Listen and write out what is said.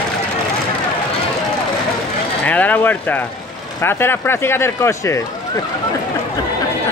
Venga, da la vuelta. Para hacer las prácticas del coche.